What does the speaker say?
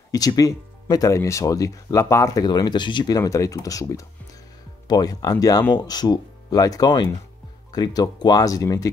ICP, metterei i miei soldi, la parte che dovrei mettere su ICP la metterei tutta subito. Poi andiamo su Litecoin, cripto quasi dimenticata.